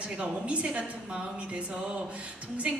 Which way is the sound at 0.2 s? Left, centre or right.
Right.